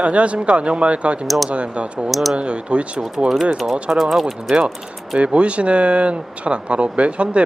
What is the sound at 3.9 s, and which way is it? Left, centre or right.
Speech, centre.